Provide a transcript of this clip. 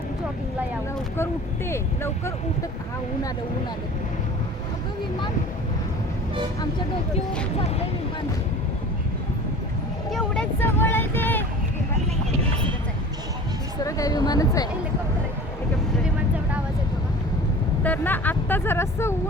जॉगिंगला यावं. लवकर उठते, लवकर उठत. हा, ऊन आलं, ऊन आलं. अगं, विमान आमच्या डोक्यावरून चाललंय विमान. केवढ्या जवळ आहे ते. विमान नाही आहे, दुसरंच आहे. दुसरं काय, विमानच आहे. हेलिकॉप्टर आहे. हेलिकॉप्टर. विमानचा एवढा आवाज येतो का? तर ना आत्ता जरासं ऊन.